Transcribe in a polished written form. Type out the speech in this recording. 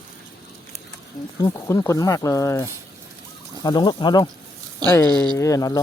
คุ้นคนมากเลย นอนลงลูกนอนลง เอ้ยนอนลง